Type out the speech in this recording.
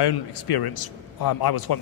Own experience, I was once